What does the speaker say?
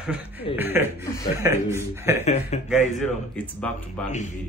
Hey, Guys, you know, it's back to back video.